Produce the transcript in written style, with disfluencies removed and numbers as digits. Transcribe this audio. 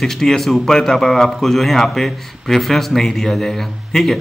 60 year से ऊपर है तो आपको जो है यहाँ पे प्रेफरेंस नहीं दिया जाएगा, ठीक है।